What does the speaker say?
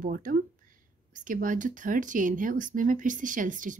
Bottom. उसके बाद जो थर्ड चेन है उसमें मैं फिर से शेल स्टिच।